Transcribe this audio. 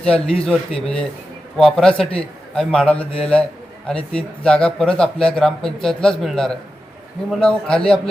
च्या लीजवरती म्हणजे वापरासाठी आम्ही म्हाडाला दिलेला आहे आणि ती जागा परत आपल्या ग्रामपंचायतलाच मिळणार आहे. मी म्हणलं, अहो, खाली आपले.